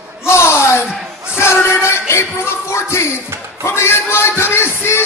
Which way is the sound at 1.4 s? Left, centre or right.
Left.